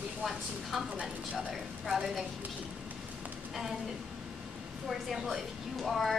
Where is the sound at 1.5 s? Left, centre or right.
Centre.